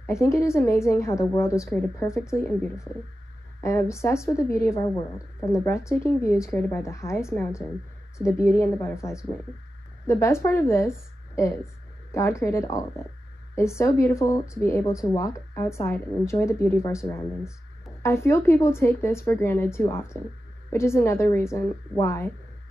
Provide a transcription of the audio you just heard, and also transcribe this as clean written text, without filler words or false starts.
I think it is amazing how the world was created perfectly and beautifully. I am obsessed with the beauty of our world, from the breathtaking views created by the highest mountain to the beauty in the butterfly's wing. The best part of this is God created all of it. It is so beautiful to be able to walk outside and enjoy the beauty of our surroundings. I feel people take this for granted too often, which is another reason why